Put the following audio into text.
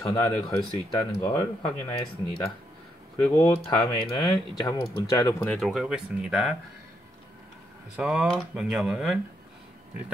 전화를 걸 수 있다는 걸 확인하였습니다. 그리고 다음에는 이제 한번 문자를 보내도록 해보겠습니다. 그래서 명령을 일단